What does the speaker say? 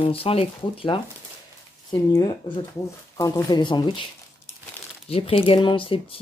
Sans les croûtes là, c'est mieux, je trouve, quand on fait des sandwichs. J'ai pris également ces petits.